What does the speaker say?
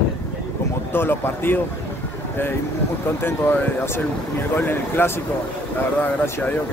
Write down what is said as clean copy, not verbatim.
Como todos los partidos, y muy contento de hacer mi gol en el clásico, la verdad, gracias a Dios.